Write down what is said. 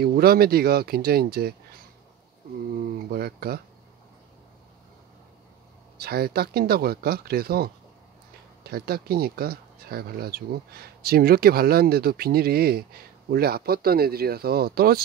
이 오라메디가 굉장히 이제 뭐랄까 잘 닦인다고 할까? 그래서 잘 닦이니까 잘 발라주고, 지금 이렇게 발랐는데도 비닐이 원래 아팠던 애들이라서